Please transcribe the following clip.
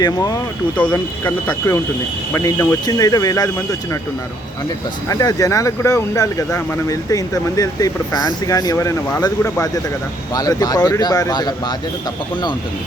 ఏమో 2000 కన్నా తక్కువే ఉంటుంది. బట్ నిన్న వచ్చింది అయితే వేలాది మంది వచ్చినట్టున్నారు. 100%. అంటే ఆ జనాలకు కూడా ఉండాలి కదా, మనం వెళ్తే ఇంతమంది వెళ్తే ఇప్పుడు ఫ్యాన్స్ కానీ ఎవరైనా వాళ్ళది కూడా బాధ్యత కదా, ప్రతి పౌరుడి బాధ్యత కదా. వాళ్ళ బాధ్యత తప్పకుండా ఉంటుంది.